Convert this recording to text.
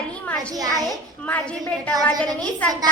माझी आहे माझी भेटवा जननी संता.